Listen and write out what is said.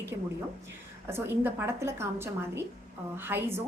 முடியும். ஸோ இந்த படத்தில் காமிச்ச மாதிரி ஹை ஜோன்.